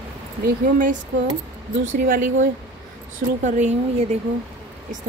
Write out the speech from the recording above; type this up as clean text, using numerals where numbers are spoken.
देखियो मैं इसको दूसरी वाली को शुरू कर रही हूँ। ये देखो इस तरह।